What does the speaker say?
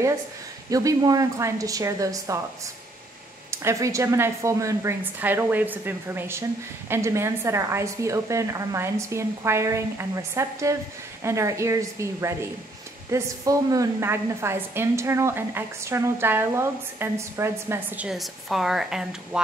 You'll be more inclined to share those thoughts. Every Gemini full moon brings tidal waves of information and demands that our eyes be open, our minds be inquiring and receptive, and our ears be ready. This full moon magnifies internal and external dialogues and spreads messages far and wide.